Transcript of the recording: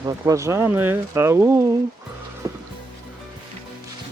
Баклажани, ау!